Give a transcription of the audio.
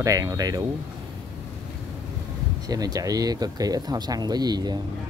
Đèn rồi đầy đủ. Xe này chạy cực kỳ ít hao xăng bởi vì.